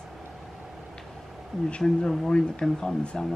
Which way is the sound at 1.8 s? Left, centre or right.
Centre.